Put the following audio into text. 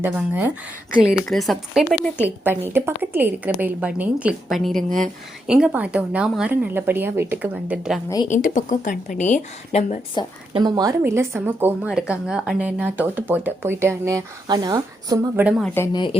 வந்தவங்க கீழே இருக்கிற சப்ஸ்கிரைப் பட்டனை கிளிக் பண்ணிவிட்டு பக்கத்தில் இருக்கிற பெல் பட்டனையும் கிளிக் பண்ணிடுங்க. எங்கே பார்த்தோன்னா மாறன் நல்லபடியாக வீட்டுக்கு வந்துடுறாங்க. இந்த பக்கம் கண்மணி நம்ம மாறன் இல்லை செம கோவமாக இருக்காங்க. அண்ணன் நான் தோற்று போயிட்டேன்னு, ஆனால் சும்மா விட மாட்டேன்னு.